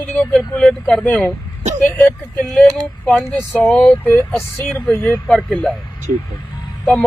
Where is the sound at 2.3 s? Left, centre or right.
Centre; by 5.1 s left.